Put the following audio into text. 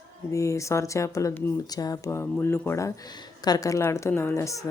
ఇది సొరచేపల చేప ముళ్ళు కూడా కరకరలాడుతూ నమిలేస్తుంది.